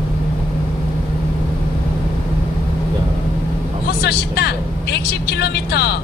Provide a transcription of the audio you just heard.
자, 헛솔 식당 110km.